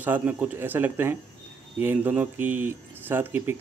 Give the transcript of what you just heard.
साथ में कुछ ऐसे लगते हैं। ये इन दोनों की साथ की पिक।